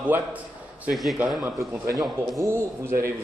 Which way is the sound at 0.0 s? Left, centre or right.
Centre.